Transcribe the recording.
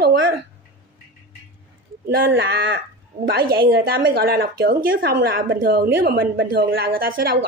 Luôn á. Nên là bởi vậy người ta mới gọi là nọc chưởng, chứ không là bình thường, nếu mà mình bình thường là người ta sẽ đâu.